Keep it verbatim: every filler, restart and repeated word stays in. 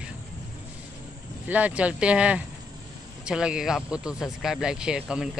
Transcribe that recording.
फिलहाल चलते हैं। अच्छा लगेगा आपको तो subscribe, like, share, comment.